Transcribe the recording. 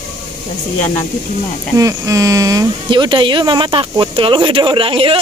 Kasihan nanti dimakan. Ya udah yuk, Mama takut kalau nggak ada orang yuk.